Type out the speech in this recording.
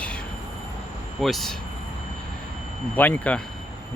Ось банька.